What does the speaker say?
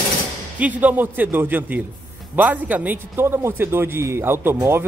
Kit do amortecedor dianteiro. Basicamente, todo amortecedor de automóvel.